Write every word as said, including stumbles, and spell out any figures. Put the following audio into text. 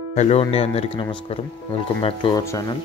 Hello అండి, అందరికీ నమస్కారం. Welcome back to our channel.